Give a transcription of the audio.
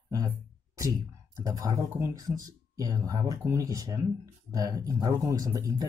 Three, the verbal communication, in verbal communication the inter